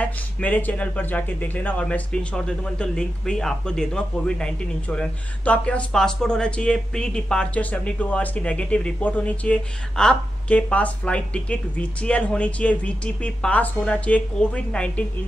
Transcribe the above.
मेरे चैनल पर जाके देख लेना और मैं स्क्रीनशॉट दे दूंगा, तो लिंक भी आपको दे दूंगा कोविड-19 इंश्योरेंस। तो आपके पास पासपोर्ट होना चाहिए, pre departure 72 hours की नेगेटिव रिपोर्ट होनी चाहिए, आपके पास flight ticket VTL होनी चाहिए, VTP पास होना चाहिए, कोविड-19।